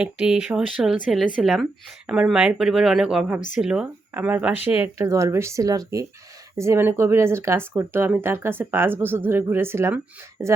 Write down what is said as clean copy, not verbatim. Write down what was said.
একটি সহজ সরল ছেলে ছিলাম। আমার মায়ের পরিবারে অনেক অভাব ছিল। আমার পাশে একটা দরবেশ ছিল আর কি, যে মানে কবিরাজের কাজ করতো। আমি তার কাছে ৫ বছর ধরে ঘুরেছিলাম। যে।